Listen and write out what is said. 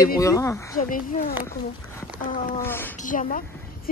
Débrouillera. J'avais vu un pyjama.